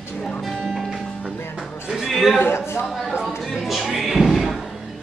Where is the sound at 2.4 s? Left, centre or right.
Left.